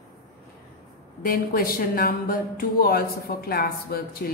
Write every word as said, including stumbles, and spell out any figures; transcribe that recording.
Then question number two also for classwork, children.